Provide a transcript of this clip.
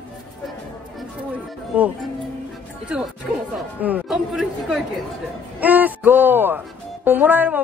お。ちょっとしかもさ、サンプル引換券って。すごい。もうもらえるもん。